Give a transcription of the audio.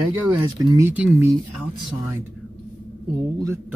Diego has been meeting me outside all the